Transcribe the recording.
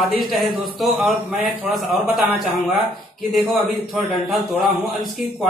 स्वादिष्ट है दोस्तों। और मैं थोड़ा सा और बताना चाहूंगा कि देखो अभी थोड़ा डंठल तोड़ा हूँ, अब इसकी।